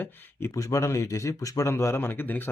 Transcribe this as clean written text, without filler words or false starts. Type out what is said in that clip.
ఈ push button use చేసి push button ద్వారా మనకి దీనికి.